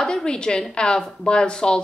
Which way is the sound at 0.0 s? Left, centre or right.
Centre.